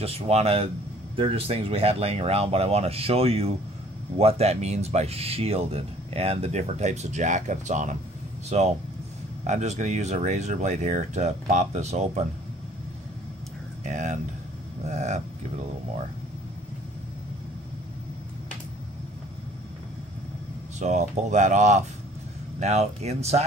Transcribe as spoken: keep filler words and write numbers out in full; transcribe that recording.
Just wanna, they're just things we had laying around, but I wanna show you what that means by shielded and the different types of jackets on them. So I'm just gonna use a razor blade here to pop this open and eh, give it a little more. So I'll pull that off. Now inside